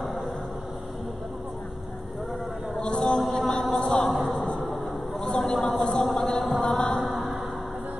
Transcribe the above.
050 050 panggilan pertama.